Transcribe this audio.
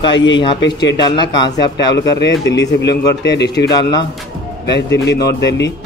का ये यहाँ पे स्टेट डालना, कहाँ से आप ट्रैवल कर रहे हैं, दिल्ली से बिलोंग करते हैं, डिस्ट्रिक्ट डालना, वेस्ट दिल्ली, नॉर्थ दिल्ली।